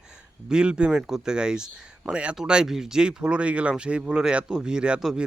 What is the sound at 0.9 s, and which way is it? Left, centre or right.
Speech, centre.